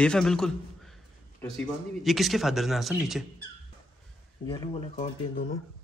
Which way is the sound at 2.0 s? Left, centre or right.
Centre.